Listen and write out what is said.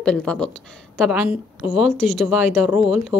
بالضبط. طبعا voltage divider rule.